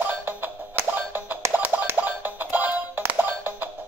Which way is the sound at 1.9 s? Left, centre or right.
Right.